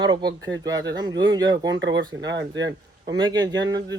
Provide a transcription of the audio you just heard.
મારો પગ ખેંચો, આ તે તમે જોયું જ કોન્ટ્રોવર્સી ના તે, પણ મેં ક્યાંય ધ્યાન નથી.